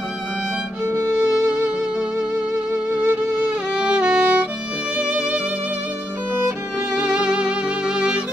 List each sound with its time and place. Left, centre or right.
0.8 s music: right
1.1 s music: right
2.7 s music: right
7.0 s music: right